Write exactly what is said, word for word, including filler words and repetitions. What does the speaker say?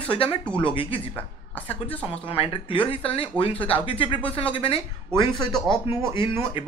ସହିତ ଆମେ ଟୁ ଲଗେଇକି ଯିବା। ଆଶା କରୁଛି ସମସ୍ତଙ୍କ ମାଇଣ୍ଡରେ କ୍ଲିୟର ହେଇସାରିଲାଣି। ଓଇଂ ସହିତ ଆଉ କିଛି ପ୍ରିପୋଜିସନ୍ ଲଗେଇବେନି। ଓଇଂ ସହିତ ଅଫ୍ ନୁହଁ, ଇନ୍ ନୁହଁ।